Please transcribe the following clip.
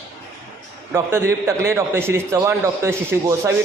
Doctor Dilip Takle, doctor Shirish Chavan, doctor Shishir Gosavi.